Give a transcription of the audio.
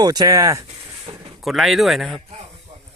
แชร์ กดไลค์ด้วยนะครับ